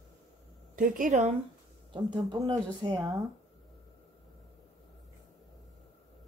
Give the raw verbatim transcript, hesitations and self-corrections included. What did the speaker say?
들기름 좀 듬뿍 넣어주세요.